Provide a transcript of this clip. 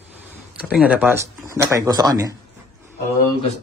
Tapi nggak ada pas, apa ya, gosokan ya? Oh,